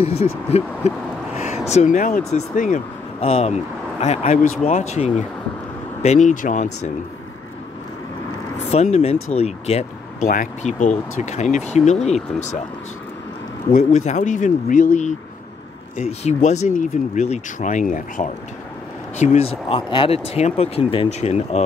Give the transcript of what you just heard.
So now it's this thing of, I was watching Benny Johnson fundamentally get black people to kind of humiliate themselves without even really, he wasn't even really trying that hard. He was at a Tampa convention.